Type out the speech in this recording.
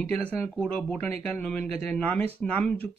International code of botanical নোমেনক্লেচারের নাম।